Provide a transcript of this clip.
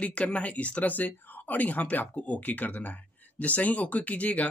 Click करना है इस तरह से और यहाँ पे आपको ओके कर देना है। जैसे ही ओके कीजिएगा।